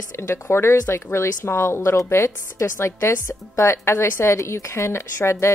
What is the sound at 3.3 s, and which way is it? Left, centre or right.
Speech, left.